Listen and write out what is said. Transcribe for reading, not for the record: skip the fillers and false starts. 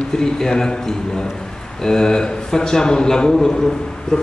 E alla lattina. Facciamo un lavoro.